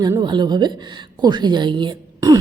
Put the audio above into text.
যেন ভালোভাবে কষে যায় গিয়ে।